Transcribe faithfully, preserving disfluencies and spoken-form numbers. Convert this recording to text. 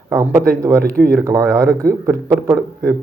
ஐம்பத்தைந்து வரைக்கும் இருக்கலாம். யாருக்கு? பிற்ப.